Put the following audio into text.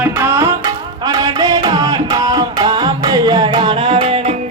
தானே நானா. தாந்தைய காண வேணுங்க.